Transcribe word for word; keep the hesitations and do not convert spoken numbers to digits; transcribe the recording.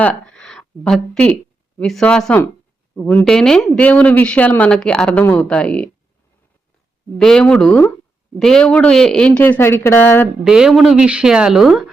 భక్తి, విశ్వాసం ఉంటేనే దేవుని విషయాలు మనకి అర్థమవుతాయి. దేవుడు దేవుడు ఏం చేశాడు ఇక్కడ? దేవుని విషయాలు.